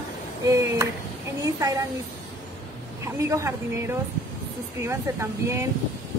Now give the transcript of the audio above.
En Instagram, mis amigos jardineros, suscríbanse también.